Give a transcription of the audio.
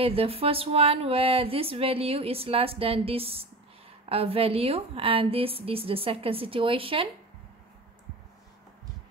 The first one where this value is less than this value, and this is the second situation.